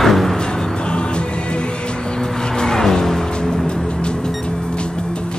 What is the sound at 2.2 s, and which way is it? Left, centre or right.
Music, centre.